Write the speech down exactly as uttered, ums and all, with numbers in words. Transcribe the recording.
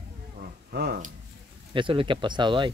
Ajá. Eso es lo que ha pasado ahí.